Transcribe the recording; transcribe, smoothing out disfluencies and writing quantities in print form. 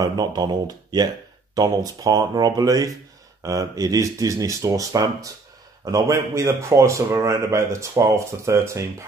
Not Donald, yeah, Donald's partner, I believe. It is Disney Store stamped. And I went with a price of around about the £12 to £13.